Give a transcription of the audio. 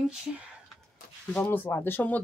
Vamos lá, deixa eu mudar.